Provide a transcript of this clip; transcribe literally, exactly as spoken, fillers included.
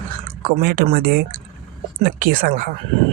कमेंटमध्ये नक्की सांगा.